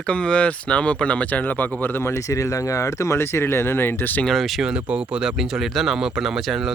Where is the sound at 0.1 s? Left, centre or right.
Centre; by 2.2 s left.